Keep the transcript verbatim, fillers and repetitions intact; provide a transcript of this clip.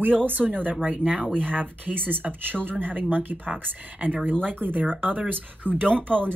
We also know that right now we have cases of children having monkeypox, and very likely there are others who don't fall into